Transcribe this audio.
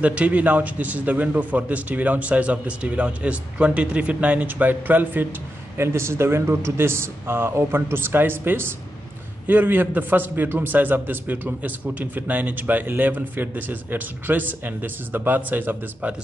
The TV lounge, this is the window for this TV lounge. Size of this TV lounge is 23 feet 9 inch by 12 feet, and this is the window to this open to sky space. Here we have the first bedroom. Size of this bedroom is 14 feet 9 inch by 11 feet. This is its dress, and this is the bath. Size of this bath is